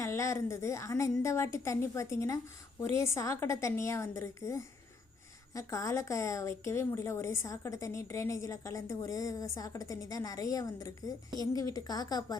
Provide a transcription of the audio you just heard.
நல்லா இருந்தது. ஆனால் இந்த வாட்டி தண்ணி பார்த்திங்கன்னா ஒரே சாக்கடை தண்ணியாக வந்திருக்கு. காலை வைக்கவே முடியல. ஒரே சாக்கடை தண்ணி, ட்ரைனேஜில் கலந்து ஒரே சாக்கடை தண்ணி தான் நிறைய வந்திருக்கு. எங்கள் வீட்டு காக்கா.